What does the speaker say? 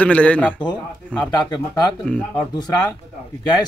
मिले प्राप्त हो आपदा के तहत। और दूसरा कि गैस।